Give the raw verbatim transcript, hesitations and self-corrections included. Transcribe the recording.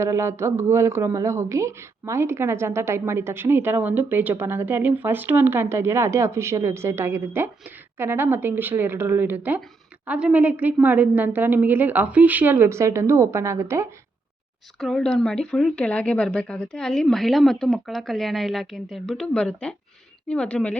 ಅಥವಾ ಗೂಗಲ್ ಕ್ರೋಮಲ್ಲೋ ಹೋಗಿ ಮಾಹಿತಿ ಕಣಜ ಅಂತ ಟೈಪ್ ಮಾಡಿದ ತಕ್ಷಣ ಈ ಥರ ಒಂದು ಪೇಜ್ ಓಪನ್ ಆಗುತ್ತೆ. ಅಲ್ಲಿ ಫಸ್ಟ್ ಒನ್ ಕಾಣ್ತಾ ಇದೆಯಲ್ಲ, ಅದೇ ಅಫಿಷಿಯಲ್ ವೆಬ್ಸೈಟ್ ಆಗಿರುತ್ತೆ. ಕನ್ನಡ ಮತ್ತು ಇಂಗ್ಲೀಷಲ್ಲಿ ಎರಡರಲ್ಲೂ ಇರುತ್ತೆ. ಅದ್ರ ಮೇಲೆ ಕ್ಲಿಕ್ ಮಾಡಿದ ನಂತರ ನಿಮಗೆ ಇಲ್ಲಿ ಅಫಿಷಿಯಲ್ ವೆಬ್ಸೈಟ್ ಒಂದು ಓಪನ್ ಆಗುತ್ತೆ. ಸ್ಕ್ರೋಲ್ ಡೌನ್ ಮಾಡಿ ಫುಲ್ ಕೆಳಗೆ ಬರಬೇಕಾಗುತ್ತೆ. ಅಲ್ಲಿ ಮಹಿಳಾ ಮತ್ತು ಮಕ್ಕಳ ಕಲ್ಯಾಣ ಇಲಾಖೆ ಅಂತ ಹೇಳ್ಬಿಟ್ಟು ಬರುತ್ತೆ. ನೀವು ಅದ್ರ ಮೇಲೆ.